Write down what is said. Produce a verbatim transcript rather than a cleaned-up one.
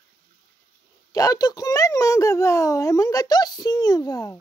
Eu tô comendo manga, Val. É manga docinha, Val.